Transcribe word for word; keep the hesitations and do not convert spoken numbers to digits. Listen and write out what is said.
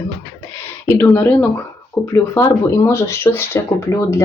Іду на ринок, куплю фарбу і, може, щось ще куплю для.